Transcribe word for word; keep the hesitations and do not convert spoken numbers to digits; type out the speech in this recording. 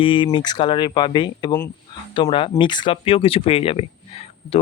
Mix কালারের পাবে এবং তোমরা মিক্স গাপ্পিও কিছু পেয়ে যাবে। তো।